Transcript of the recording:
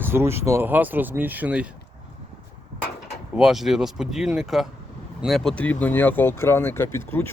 Зручно газ розміщений, важелі розподільника, не потрібно ніякого краника підкручувати.